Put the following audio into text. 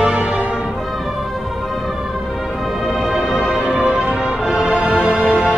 (no speech)